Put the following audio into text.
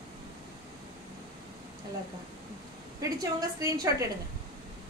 நல்லா இருக்கா? பிடிச்சவங்க ஸ்க்ரீன்ஷாட் எடுங்க.